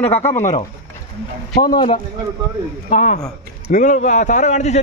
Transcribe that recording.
കക്കാൻ വന്നവരോ? ഒന്നുമല്ല. ആ, നിങ്ങൾ സാറ് കാണിച്ച്.